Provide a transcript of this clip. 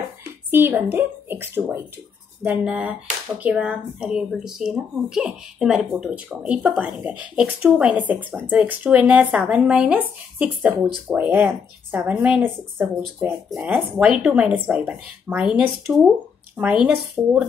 C வந்து x2 y2. தென் ஓகேவா? Are you able to see? Okay, இது மாதிரி போட்டு வச்சுக்கோங்க. இப்போ பாருங்கள், x2 minus x1. So x2 என்ன? 7 minus 6 the whole square, 7 minus 6 the whole square plus y2 minus y1, minus 2 minus 4.